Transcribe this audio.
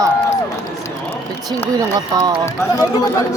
내 친구 이름 같다. 마지막으로.